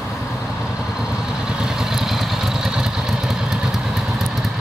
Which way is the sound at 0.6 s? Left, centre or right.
Centre.